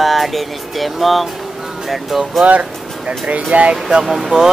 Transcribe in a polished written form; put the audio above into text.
Denis Temong dan Dogor dan Reza itu ngumpul.